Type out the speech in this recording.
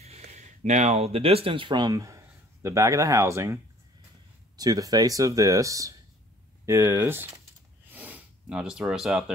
Now, the distance from the back of the housing to the face of this is, I'll just throw this out there.